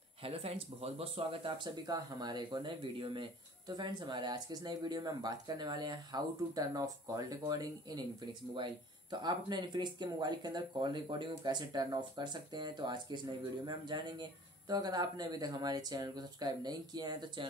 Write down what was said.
Hello friends, बहुत बहुत स्वागत है आप सभी का हमारे एक और नए वीडियो में। तो फ्रेंड्स, हमारे आज के इस नए वीडियो में हम बात करने वाले हैं how to turn off call recording in Infinix mobile. तो आप अपने इन्फिनिक्स के मोबाइल के अंदर कॉल रिकॉर्डिंग को कैसे टर्न ऑफ कर सकते हैं, तो आज के इस नए वीडियो में हम जानेंगे। तो अगर आपने अभी तक हमारे चैनल को सब्सक्राइब नहीं किया है तो चैनल